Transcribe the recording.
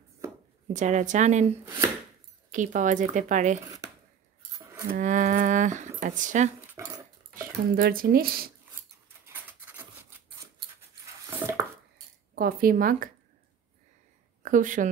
যারা জানেন কি পাওয়া যেতে পারে। আচ্ছা, সুন্দর জিনিস, কফি মাগ, খুব সুন্দর।